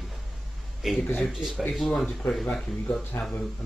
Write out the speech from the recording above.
In Because empty space. If we wanted to create a vacuum, you've got to have a